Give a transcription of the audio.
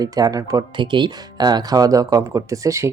আনার পর থেকেই খাওয়া দাওয়া কম করতেছে। সে।